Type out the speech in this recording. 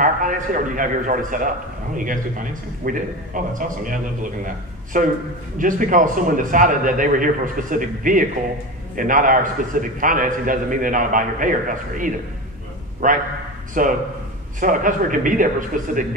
Our financing, or do you have yours already set up? Oh, you guys do financing? We do. Oh, that's awesome. Yeah, I'd love to look into that. So just because someone decided that they were here for a specific vehicle and not our specific financing doesn't mean they're not a buy here, pay here customer either, right? So a customer can be there for a specific